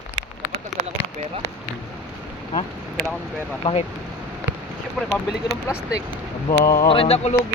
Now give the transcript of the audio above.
Dapat nagdala ko ng pera. Ha? Nagdala ko ng pera. Bakit? Siyempre, pambili ko ng plastic. Aba. Para hindi ako lugi.